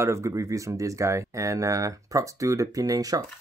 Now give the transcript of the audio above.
A lot of good reviews from this guy, and props to the Penang shop.